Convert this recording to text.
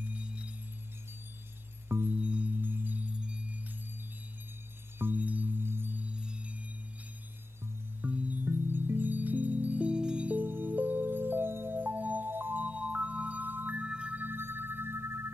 (no speech)